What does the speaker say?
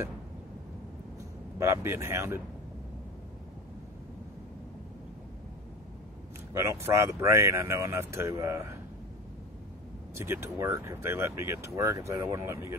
But I'm being hounded. If I don't fry the brain, I know enough to get to work if they let me get to work. If they don't want to let me get